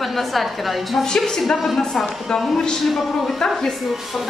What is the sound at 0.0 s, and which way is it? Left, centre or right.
A woman's voice, centre.